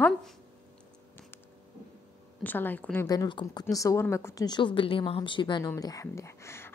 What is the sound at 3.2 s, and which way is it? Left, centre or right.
Speech, left.